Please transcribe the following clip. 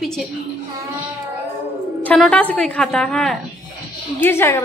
पीछे। छनोटा से कोई खाता है, गिर जाएगा।